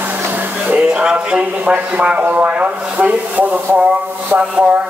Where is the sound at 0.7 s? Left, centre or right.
Centre.